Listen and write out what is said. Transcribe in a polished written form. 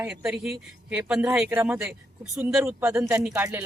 आहेत, तरीही हे 15 एकरामध्ये खूप सुंदर उत्पादन त्यांनी काढलेलं.